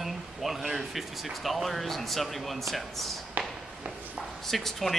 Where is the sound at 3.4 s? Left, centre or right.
Right.